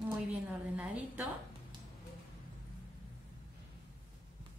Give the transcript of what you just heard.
Muy bien ordenadito.